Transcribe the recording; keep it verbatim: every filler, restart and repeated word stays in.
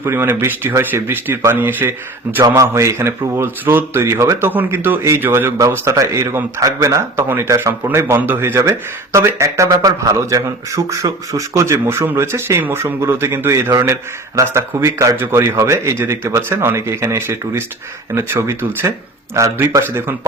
পরিমাণে বৃষ্টি হয়, সেই বৃষ্টির পানি এসে জমা হয়ে এখানে প্রবল স্রোত তৈরি হবে। তখন কিন্তু এই যোগাযোগ ব্যবস্থাটা এরকম থাকবে না, তখন এটা সম্পূর্ণই বন্ধ হয়ে যাবে। তবে একটা ব্যাপার ভালো, যখন শুষ্ক শুষ্ক যে মৌসুম রয়েছে সেই মৌসুমগুলোতে কিন্তু এই ধরনের রাস্তা খুবই কার্যকরী হবে। এই যে দেখতে পাচ্ছেন, অনেকে এখানে এসে টুরিস্ট এখানে ছবি তুলছে। আর দুই পাশে দেখুন।